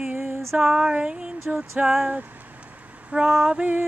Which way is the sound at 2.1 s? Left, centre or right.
Right.